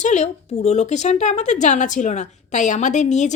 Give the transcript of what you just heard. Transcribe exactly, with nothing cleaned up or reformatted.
পৌঁছালেও পুরো লোকেশানটা আমাদের জানা ছিল না, তাই আমাদের নিয়ে।